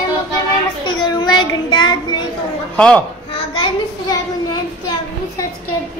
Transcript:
मैं मस्ती करूंगा, एक घंटा नहीं सोऊंगा। हाँ। हाँ गाइस, मैं सब्सक्राइब।